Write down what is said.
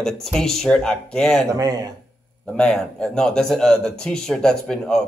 The T-shirt again. The man. The man. No, that's the T-shirt that's been